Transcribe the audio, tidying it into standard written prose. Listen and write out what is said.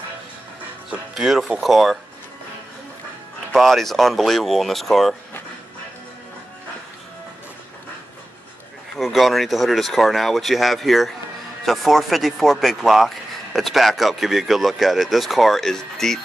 It's a beautiful car. The body's unbelievable in this car. We'll go underneath the hood of this car now. What you have here is a 454 big block. Let's back up, give you a good look at it. This car is deep.